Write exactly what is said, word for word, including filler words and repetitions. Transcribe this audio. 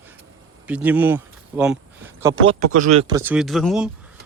Підніму вам капот, покажу, як працює двигун.